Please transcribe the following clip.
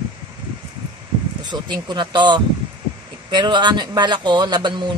Susuotin ko na to. Pero ano, bala ko, laban muna.